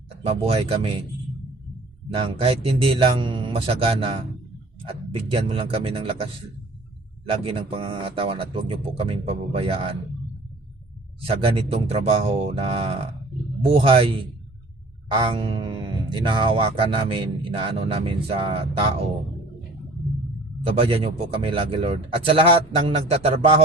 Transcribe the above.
At mabuhay kami ng kahit hindi lang masagana at bigyan mo lang kami ng lakas lagi ng pangangatawan at huwag niyo po kaming pababayaan sa ganitong trabaho na buhay ang hinahawakan namin, inaano namin sa tao. Gabayan niyo po kami lagi, Lord. At sa lahat ng nagtatrabaho.